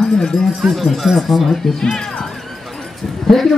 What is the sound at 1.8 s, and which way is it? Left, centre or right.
Speech, centre.